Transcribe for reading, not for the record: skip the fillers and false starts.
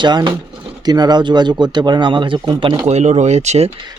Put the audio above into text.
চান তিনারাও যোগাযোগ করতে পারেন। আমার কাছে কোম্পানি কোয়েলও রয়েছে।